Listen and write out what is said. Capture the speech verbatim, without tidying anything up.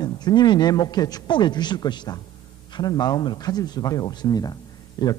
주님이 내 목회 축복해 주실 것이다 하는 마음을 가질 수밖에 없습니다. 이렇게.